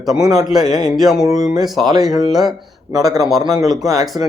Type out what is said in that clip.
தமிழ்நாட்டில் ஏன் இந்தியா முழுவதுமே சாலைகளில் நடக்கிற மரணங்களுக்கும் ஆக்சிடென்ட்.